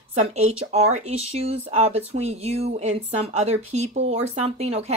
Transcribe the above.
Some HR issues between you and some other people or something, okay?